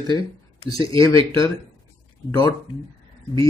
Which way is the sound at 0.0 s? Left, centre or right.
Centre.